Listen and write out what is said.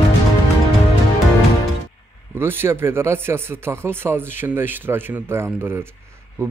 Rusiya Federasiyası taxıl sazişində iştirakını dayandırır. Bu